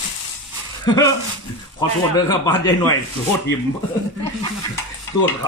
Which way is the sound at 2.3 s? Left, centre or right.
Centre.